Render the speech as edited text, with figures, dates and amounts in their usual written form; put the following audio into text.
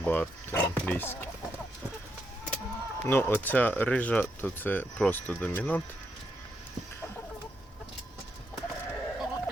Барб англійський. Ну, оця рижа, то це просто домінант.